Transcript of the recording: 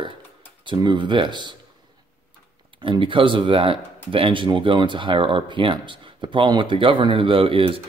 To move this. And because of that, the engine will go into higher RPMs. The problem with the governor, though, is